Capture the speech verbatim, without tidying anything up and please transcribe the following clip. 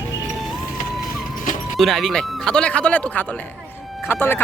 તું ને આવી લે, ખાતો લે, ખાતો લે, તું ખાતો લે, ખાતો લે.